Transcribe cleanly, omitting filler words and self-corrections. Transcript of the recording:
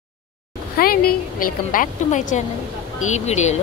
Hi అండి, welcome back to my channel. ఈ వీడియోలో